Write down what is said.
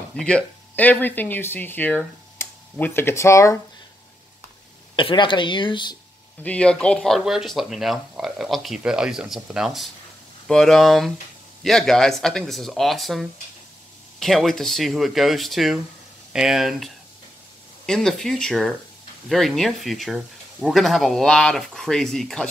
You get everything you see here with the guitar. If you're not going to use the gold hardware, just let me know. I'll keep it. I'll use it on something else. But yeah, guys, I think this is awesome. Can't wait to see who it goes to. And in the future, very near future, we're going to have a lot of crazy